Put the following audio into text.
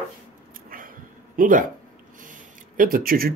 Ну да, этот чуть-чуть.